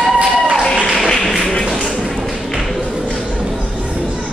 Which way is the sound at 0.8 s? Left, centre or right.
Centre.